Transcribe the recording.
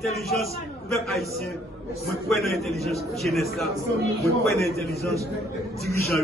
Entèlijans pèp ayisyen, mwen kwè nan entèlijans jenès la, mwen kwè nan entèlijans dirijan yo.